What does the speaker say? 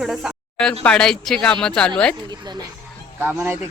पाडायची कामं चालू आहेत. कामं नाही ते.